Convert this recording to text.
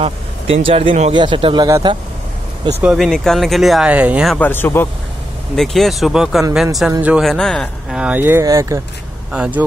3-4 दिन हो गया सेटअप लगा था, उसको अभी निकालने के लिए आए हैं यहाँ पर। सुबह देखिए, सुबह कन्वेंशन जो है ना, ये एक जो।